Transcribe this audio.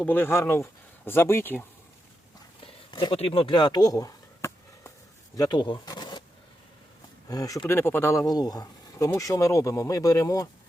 Були гарно забиті. Це потрібно для того, щоб туди не попадала волога. Тому що ми робимо? Ми беремо.